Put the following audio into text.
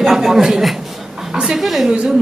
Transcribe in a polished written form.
Apporter. Et ce que le réseau